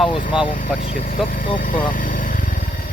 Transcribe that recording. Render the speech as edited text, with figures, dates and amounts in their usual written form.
Mało z małą, patrzcie, stop, stop.